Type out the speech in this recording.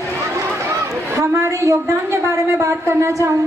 हमारे योगदान के बारे में बात करना चाहूँगी।